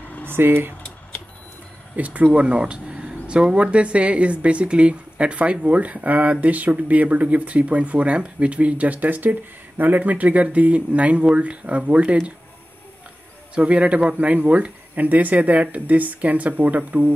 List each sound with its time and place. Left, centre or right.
0.3 s speech: right
2.0 s speech: right
13.6 s speech: right